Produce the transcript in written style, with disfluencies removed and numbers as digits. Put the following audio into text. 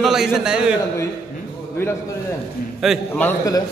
লাগিছে নাই? 2 লাখ। এই। মাজত কেলে?